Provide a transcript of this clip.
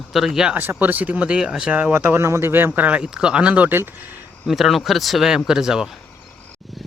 तर या अशा परिस्थितीमध्ये, अशा वातावरणामध्ये व्यायाम करायला इतकं आनंद वाटेल मित्रांनो, खरंच व्यायाम करत जावा.